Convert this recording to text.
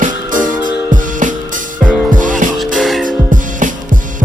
Who are those guys?